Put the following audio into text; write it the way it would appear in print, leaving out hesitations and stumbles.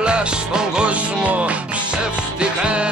Στον κόσμο ψεύτικα.